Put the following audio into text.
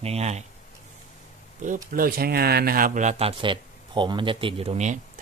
ง่ายๆปึ๊บเลิกใช้งานนะครับ เวลาตัดเสร็จผมมันจะติดอยู่ตรงนี้